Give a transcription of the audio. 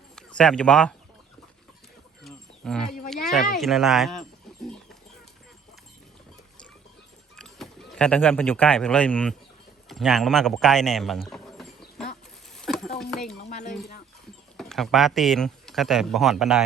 แซ่บอยู่บ่ แซ่บอยู่บ่ยาย แซ่บกินหลายๆ แค่แต่เฮือนเพิ่นอยู่ใกล้ เพิ่นเลยย่างลงมาก็บ่ไกลแน่มัน เนาะ ตรงเด้งลงมาเลยพี่น้อง หักปลาตีน แค่แต่บ่ฮ้อนปานใด